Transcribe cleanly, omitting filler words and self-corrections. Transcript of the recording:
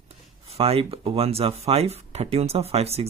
5 1 जा 5, 30 हुन्छ, 5 6।